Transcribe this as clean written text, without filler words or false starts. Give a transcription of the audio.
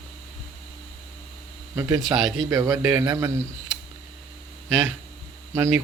มันเป็นสายที่แบบว่าเดินแล้วมัน นะ มันมี